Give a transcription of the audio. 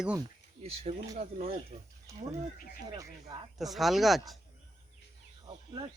সেগুন। এই সেগুন গাছ নয় তো। তা শাল গাছ।